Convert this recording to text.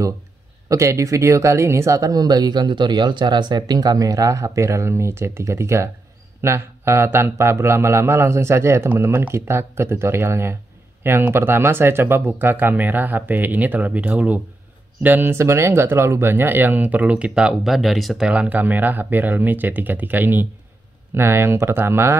Oke, di video kali ini saya akan membagikan tutorial cara setting kamera HP Realme C33. Nah, tanpa berlama-lama langsung saja ya teman-teman, kita ke tutorialnya. Yang pertama saya coba buka kamera HP ini terlebih dahulu. Dan sebenarnya nggak terlalu banyak yang perlu kita ubah dari setelan kamera HP Realme C33 ini. Nah, yang pertama